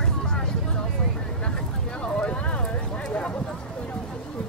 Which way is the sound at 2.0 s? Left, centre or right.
Left.